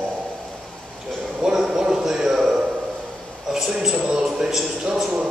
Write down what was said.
Okay. What is the, I've seen some of those pieces. Tell us a little